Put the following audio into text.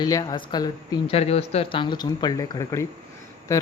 आजकाल 3-4 दिवस तर चांगलंच ऊन पडलं आहे कडकडीत. तर.